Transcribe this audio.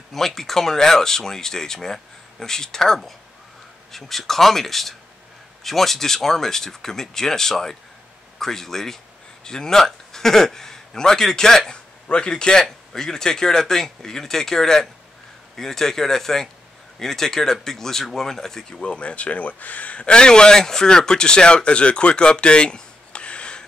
Might be coming at us one of these days, man. You know, she's terrible. She's a communist. She wants to disarm us to commit genocide. Crazy lady. She's a nut. And Rocky the Cat. Rocky the Cat. Are you going to take care of that thing? Are you going to take care of that? Are you going to take care of that thing? Are you going to take care of that big lizard woman? I think you will, man. So anyway, figured I'd put this out as a quick update.